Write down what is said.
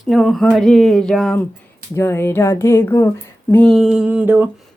Hare Ram, Joy Radhe Govinda.